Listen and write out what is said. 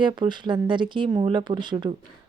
పురుషులందరికీ మూల పురుషుడు.